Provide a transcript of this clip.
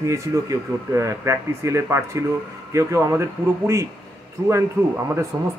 নিয়েছিল, কেউ কেউ ক্র্যাক টিসিএলের পার্ট ছিল, কেউ কেউ আমাদের পুরোপুরি through and through আমাদের সমস্ত।